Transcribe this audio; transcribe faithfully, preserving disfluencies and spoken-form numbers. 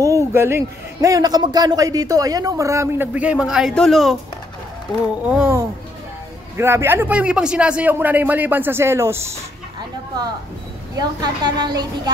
Oh, galing. Ngayon, nakamagkano kayo dito? Ayan oh, maraming nagbigay mga idol oh. Oo. Grabe. Ano pa yung ibang sinasayaw mo, nanay, maliban sa Selos? Ano po, yung kanta ng Lady Gaga.